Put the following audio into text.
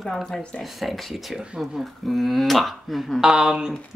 Valentine's Day. Thanks, you too. Mwah.